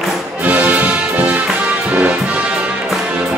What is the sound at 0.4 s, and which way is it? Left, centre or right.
Music, right.